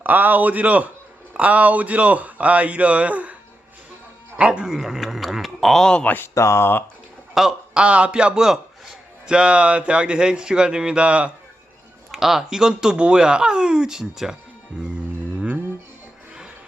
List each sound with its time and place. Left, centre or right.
0.0 s a man's voice: right
4.4 s speech: centre
4.7 s a sound: centre
5.8 s speech: centre
6.3 s speech: left
7.3 s a man's voice: centre
12.1 s speech: centre